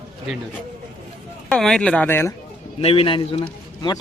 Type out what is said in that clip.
दिंडोरी. माहितलं दादा याला नवीन आणि जुना मोठा.